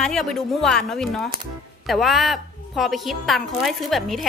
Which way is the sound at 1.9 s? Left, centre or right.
Centre.